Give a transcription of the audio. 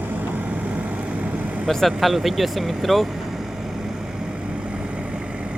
વરસાદ ચાલુ થઈ ગયો છે મિત્રો.